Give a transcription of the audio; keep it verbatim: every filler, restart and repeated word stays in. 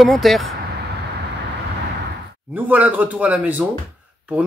Commentaires. Nous voilà de retour à la maison. Pour